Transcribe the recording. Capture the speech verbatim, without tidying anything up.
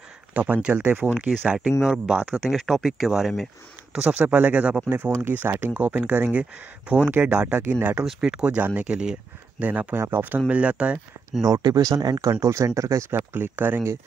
तो अपन चलते हैं फ़ोन की सेटिंग में और बात करते हैं इस टॉपिक के बारे में। तो सबसे पहले गाइस आप अपने फ़ोन की सेटिंग को ओपन करेंगे फ़ोन के डाटा की नेटवर्क स्पीड को जानने के लिए। Then आपको यहाँ पे ऑप्शन मिल जाता है notification and control centre का, इस पर आप क्लिक करेंगे।